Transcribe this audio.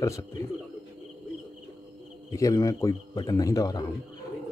कर सकते हैं। देखिए अभी मैं कोई बटन नहीं दबा रहा हूँ।